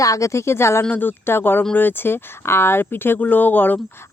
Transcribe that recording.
আগে থেকে জ্বালানো দুধটা গরম রয়েছে আর পিঠেগুলোও গরম।